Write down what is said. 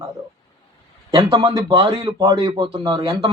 ఎంతమంది భార్యలు పాడైపోతున్నారు, ఎంత.